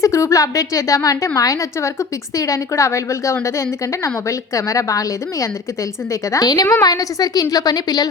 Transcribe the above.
Group లో update చేద్దామా అంటే మా ఆయన వచ్చే వరకు పిక్స్ తీయడానికి కూడా అవైలబుల్ గా ఉండదు. ఎందుకంటే నా మొబైల్ కెమెరా బాగలేదు, మీ అందరికీ తెలిసిందే కదా. నేనేమో మా ఆయన వచ్చేసరికి ఇంట్లో పని, పిల్లలు.